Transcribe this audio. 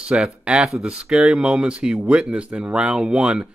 Seth after the scary moments he witnessed in round one.